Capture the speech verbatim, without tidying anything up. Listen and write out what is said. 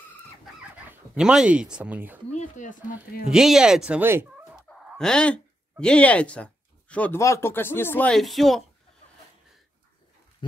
Нема яиц там у них? Нету, я смотрела. Где яйца вы? А? Где яйца? Что, два только снесла и все?